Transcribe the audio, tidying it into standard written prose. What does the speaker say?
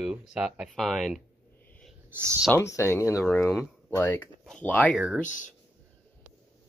Is that I find something in the room, like pliers.